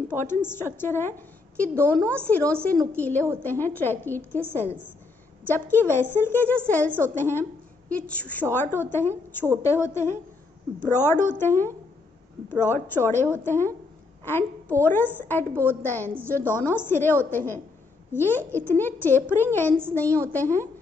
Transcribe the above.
Important structure है कि दोनों सिरों से नुकीले होते हैं ट्रैकीड के सेल्स, जबकि वेसल के जो सेल्स होते हैं ये शॉर्ट होते हैं, छोटे होते हैं, ब्रॉड होते हैं, ब्रॉड चौड़े होते हैं and porous at both the ends. जो दोनों सिरे होते हैं ये इतने टेपरिंग एंड्स नहीं होते हैं।